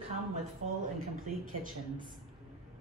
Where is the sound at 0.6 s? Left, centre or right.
Right.